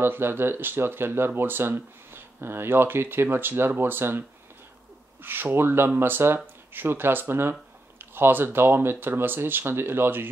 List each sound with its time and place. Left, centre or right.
0.0 s speech: right
5.2 s speech: right